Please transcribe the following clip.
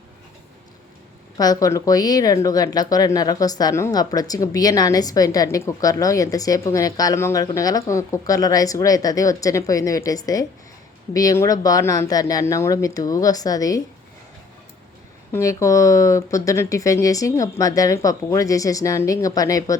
11కు పోయి 2 గంటలకు 2:30కు వస్తాను. అప్పుడు వచ్చి ఇంక బియ్యం నానేసి పోయింటండి కుక్కర్లో. ఎంతసేపు ఇంకా కాలమం కడుకునే గల కుక్కర్లో రైస్ కూడా అవుతుంది. వచ్చనే పోయింది పెట్టేస్తే బియ్యం కూడా బాగా నానుతాయండి, అన్నం కూడా మెతుకుగా వస్తుంది. ఇంక పొద్దున్న టిఫిన్ చేసి ఇంకా మధ్యాహ్నం పప్పు కూడా చేసేసిన అండి. ఇంకా పని అయిపోతుంది.